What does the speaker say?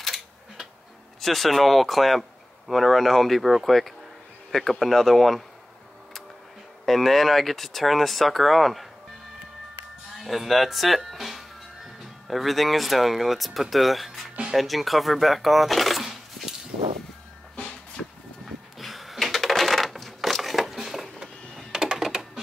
It's just a normal clamp. I'm going to run to Home Depot real quick, pick up another one, and then I get to turn this sucker on. And that's it. Everything is done. Let's put the engine cover back on.